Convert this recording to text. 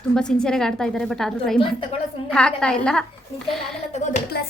ತುಂಬ ಸಿನ್ಸಿಯರಾಗಿ ಆಡ್ತಾ ಇದ್ದಾರೆ, ಬಟ್ ಆದರೂ ಟ್ರೈ ಆಗ್ತಾ ಇಲ್ಲ. ನಿನ್ ಕೈಲಿ ಆಗಲ್ಲ, ತಗೋ ದೊಡ್ಡ ಕ್ಲಾಸ್.